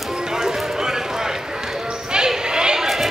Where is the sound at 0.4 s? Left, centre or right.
Centre.